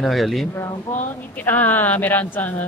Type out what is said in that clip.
Che è lì? Ah, melanzana.